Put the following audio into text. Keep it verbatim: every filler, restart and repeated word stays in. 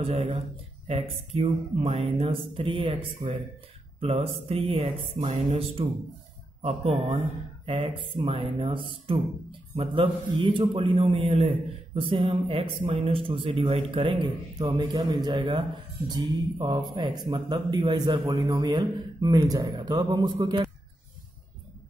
हो जाएगा x cube minus three x square plus three x minus two upon x minus two. मतलब ये जो polynomial है उसे हम x minus two से डिवाइड करेंगे तो हमें क्या मिल जाएगा, जी ऑफ एक्स, मतलब डिवाइजर पॉलिनोमियल मिल जाएगा। तो अब हम उसको क्या।